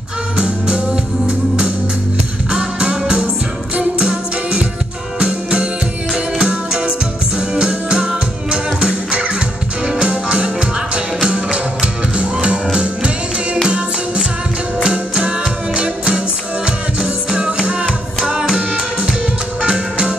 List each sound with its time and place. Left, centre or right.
2.5 s music: right
4.0 s music: right
16.6 s music: right
19.6 s music: right